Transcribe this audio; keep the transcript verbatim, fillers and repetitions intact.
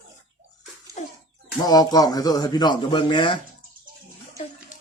มาออกกล้องให้ให้พี่น้องจะเบิ่งแหน่